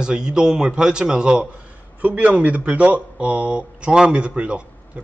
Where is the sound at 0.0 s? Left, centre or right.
Centre.